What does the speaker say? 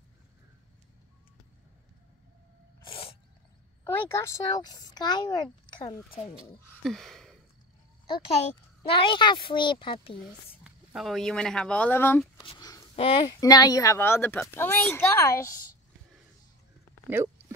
Oh my gosh, now Skyward come to me. Okay, now I have 3 puppies. Oh, you want to have all of them? Now you have all the puppies. Oh my gosh. Nope.